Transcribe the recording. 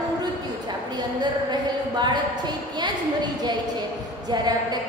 મૃત્યુ છે. આપણી અંદર રહેલું બાળક છે એ ત્યાં જ મરી જાય છે. જ્યારે આપણે